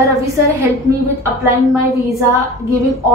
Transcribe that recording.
Ravi sir helped me with applying my visa, giving all.